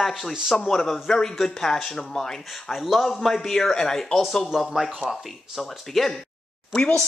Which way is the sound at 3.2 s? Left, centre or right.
Centre.